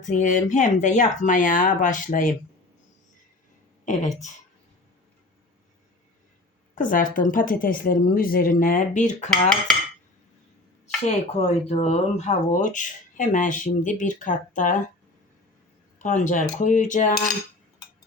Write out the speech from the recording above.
Hem de yapmaya başlayayım. Evet. Kızarttığım patateslerimin üzerine bir kat şey koydum, havuç. Hemen şimdi bir kat da pancar koyacağım.